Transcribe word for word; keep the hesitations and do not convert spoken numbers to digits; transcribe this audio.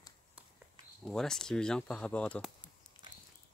Voilà ce qui me vient par rapport à toi.